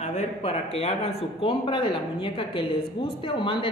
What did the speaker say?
A ver, para que hagan su compra de la muñeca que les guste o manden.